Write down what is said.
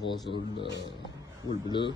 Rose وال bleu.